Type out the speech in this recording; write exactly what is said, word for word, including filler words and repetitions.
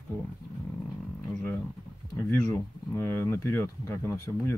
Уже вижу наперед, как оно все будет.